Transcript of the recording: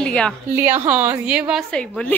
लिया लिया, हाँ ये बात सही बोली।